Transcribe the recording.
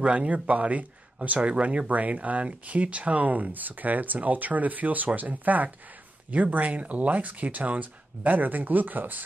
Run your brain on ketones, okay? It's an alternative fuel source. In fact, your brain likes ketones better than glucose.